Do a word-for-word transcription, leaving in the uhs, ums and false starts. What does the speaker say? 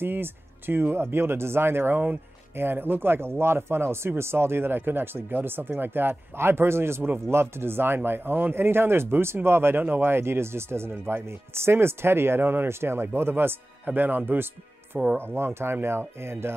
Cs to uh, be able to design their own. And it looked like a lot of fun. I was super salty that I couldn't actually go to something like that. I personally just would have loved to design my own. Anytime there's Boost involved, I don't know why Adidas just doesn't invite me. Same as Teddy, I don't understand. Like, both of us have been on Boost for a long time now, and uh,